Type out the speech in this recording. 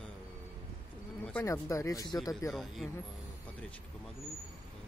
Ну, понятно, да, речь идет о первом. Да, им подрядчики помогли.